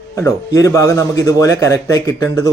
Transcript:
കണ്ടോ, ഈ ഒരു ഭാഗം നമുക്ക് ഇതുപോലെ കറക്റ്റായി കിട്ടേണ്ടത്.